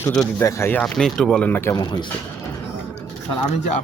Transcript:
একটু যদি দেখাই, আপনি একটু বলেন না কেমন হয়েছে। স্যার, আমি যে।